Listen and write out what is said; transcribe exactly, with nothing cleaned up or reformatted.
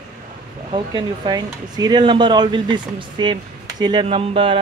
How can you find serial number? All will be same serial number.